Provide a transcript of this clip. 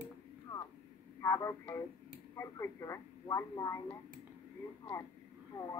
Com. CAVOK. Temperature 19, dew point 4.